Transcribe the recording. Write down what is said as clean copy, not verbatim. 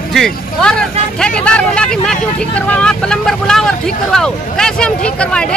जी। और ठेकेदार बोला कि मैं क्यों ठीक करवाऊँ, आप प्लम्बर बुलाओ और ठीक करवाओ। कैसे हम ठीक करवाएं?